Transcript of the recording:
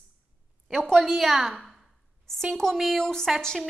Eu colhia 5 mil, 7